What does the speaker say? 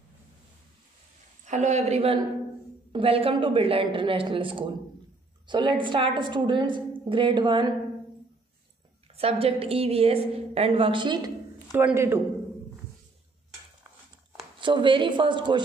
Hello everyone, welcome to Birla International School. So let's start students, grade 1, subject EVS and worksheet 22. So very first question.